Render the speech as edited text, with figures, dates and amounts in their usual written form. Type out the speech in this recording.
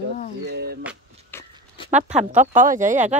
Mab pham qaub qaub cov yam koj.